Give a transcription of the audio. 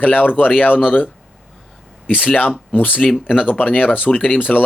എല്ലാവർക്കും അറിയാവുന്നത് ഇസ്ലാം, മുസ്ലിം എന്നൊക്കെ പറഞ്ഞ് റസൂൽ കരീം.